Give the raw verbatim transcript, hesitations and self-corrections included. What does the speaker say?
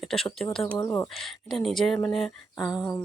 একটা সত্যি কথা বলবো, এটা নিজের মানে।